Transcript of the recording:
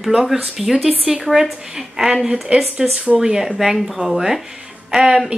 Bloggers Beauty Secret. En het is dus voor je wenkbrauwen.